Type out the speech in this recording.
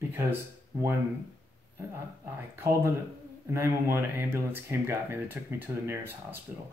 Because when I called the 911, ambulance came, got me. They took me to the nearest hospital.